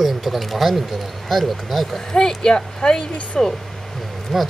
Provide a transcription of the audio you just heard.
とかにも入るんじゃない？入るわけないかな。はい、いや、入りそう。うん、まあ。